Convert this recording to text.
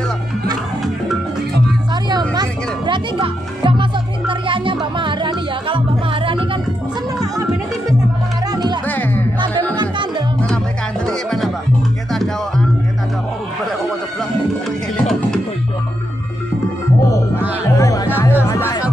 Sorry ya Mas, berarti nggak masuk kriterianya Mbak Maharani ya. Kalau Mbak Maharani kan seneng lah lambene tipis Mbak Maharani lah. Lambemu kan kandel. Lambe kandel iki mana, Mbak? Kita ada.